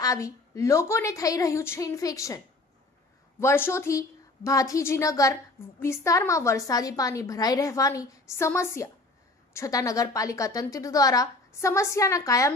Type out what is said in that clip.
આવી લોકોને થઈ રહ્યું છે ઇન્ફેક્શન. વર્ષોથી ભાથીજીનગર વિસ્તારમાં વરસાદી પાણી ભરાઈ રહેવાની સમસ્યા છતાં નગરપાલિકા તંત્ર દ્વારા સમસ્યાના કાયમી